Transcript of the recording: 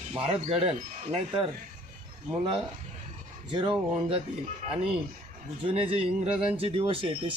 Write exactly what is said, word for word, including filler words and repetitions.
भारत घडेल, नाहीतर मुलं झिरो होऊन जातील आणि जुने जे इंग्रजांचे दिवस आहे ते.